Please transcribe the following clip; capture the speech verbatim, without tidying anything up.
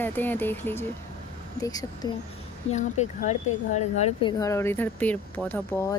रहते हैं, देख लीजिए, देख सकते हैं यहाँ पे घर पे घर, घर पे घर, और इधर पेड़ पौधा बहुत।